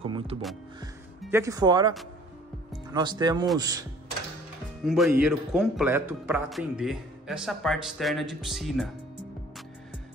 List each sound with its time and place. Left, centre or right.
0.0 s speech: centre
4.8 s a man's voice: centre